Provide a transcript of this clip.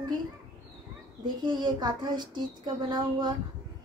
देखिए ये कांथा स्टिच का बना हुआ।